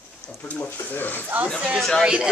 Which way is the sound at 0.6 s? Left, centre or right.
Left.